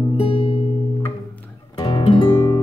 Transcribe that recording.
(no speech)